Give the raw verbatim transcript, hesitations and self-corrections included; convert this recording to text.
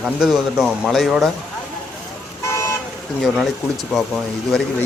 வந்தது வந்துட்டோம் மலையோட. இங்கே ஒரு நாளைக்கு குளிச்சு பார்ப்போம். இது வரைக்கும்.